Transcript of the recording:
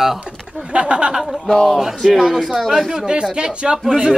No, Chicago style. Well, dude, there's ketchup on it.